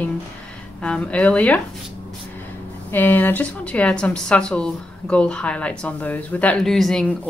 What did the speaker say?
Earlier, and I just want to add some subtle gold highlights on those without losing